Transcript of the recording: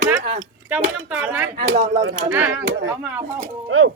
นะเจ้าไม่ต้องตอบนะ อ่ะลองถาม อ่ะเขามาเอาพ่อโฮ